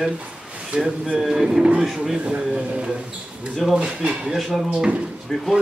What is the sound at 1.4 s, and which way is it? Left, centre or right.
Speech, centre.